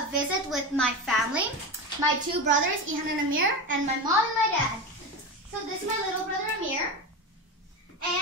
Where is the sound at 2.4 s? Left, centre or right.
Right.